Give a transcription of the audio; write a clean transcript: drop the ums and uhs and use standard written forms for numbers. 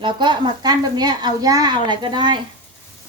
เราก็มากั้นแบบนี้เอาหญ้าเอาอะไรก็ได้